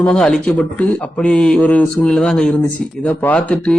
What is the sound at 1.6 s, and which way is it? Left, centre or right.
Mantra, left.